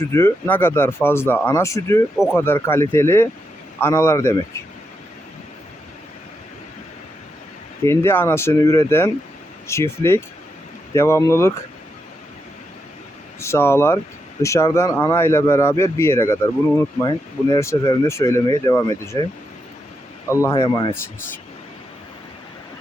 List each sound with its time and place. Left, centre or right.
0.0 s speech: centre
7.9 s speech: centre
13.4 s speech: centre
20.3 s speech: centre